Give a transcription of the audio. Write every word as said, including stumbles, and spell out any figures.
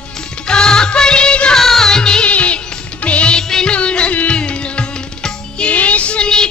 కాపరిగానే మేపెను నన్ను యేసుని.